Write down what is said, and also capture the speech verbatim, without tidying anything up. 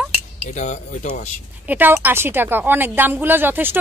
এটা এটাও আশি। এটাও আশি টাকা। অনেক দামগুলো যথেষ্ট।